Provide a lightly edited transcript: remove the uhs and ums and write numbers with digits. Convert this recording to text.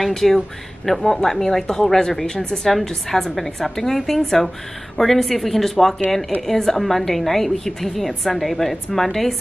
To, and it won't let me, like the whole reservation system just hasn't been accepting anything. So we're gonna see if we can just walk in. It is a Monday night. We keep thinking it's Sunday, but it's Monday.